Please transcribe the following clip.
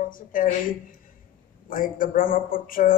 Also carry like the Brahmaputra,